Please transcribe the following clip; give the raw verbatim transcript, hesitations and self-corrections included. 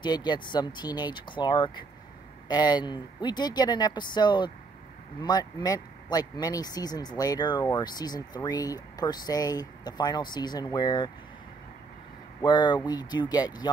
Did get some teenage Clark, and we did get an episode meant like many seasons later, or season three per se, the final season, where where we do get young.